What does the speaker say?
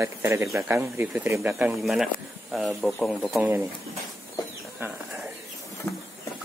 Kita lihat dari belakang, review dari belakang gimana bokong-bokongnya nih. Nah.